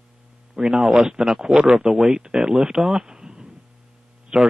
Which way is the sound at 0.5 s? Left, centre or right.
Centre.